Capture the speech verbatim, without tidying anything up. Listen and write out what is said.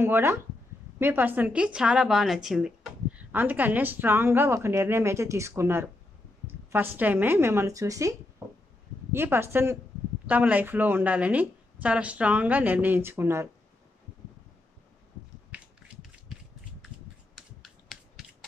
కూడా మీ పర్సన్కి చాలా బాగా నచ్చింది. అందుకనే స్ట్రాంగ్గా ఒక నిర్ణయం అయితే తీసుకున్నారు. ఫస్ట్ టైమే మిమ్మల్ని చూసి ఈ పర్సన్ తమ లైఫ్లో ఉండాలని చాలా స్ట్రాంగ్గా నిర్ణయించుకున్నారు.